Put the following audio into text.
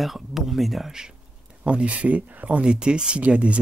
Bon ménage. En effet, en été, s'il y a des